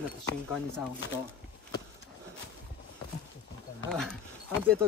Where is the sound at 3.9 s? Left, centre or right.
Centre.